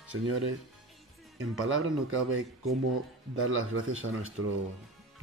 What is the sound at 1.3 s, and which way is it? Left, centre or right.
Speech, right.